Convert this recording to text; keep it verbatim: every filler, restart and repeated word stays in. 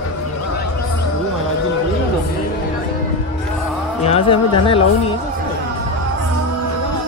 महाराज जी निकले। यहाँ से हमें जाना अलाउ नहीं है।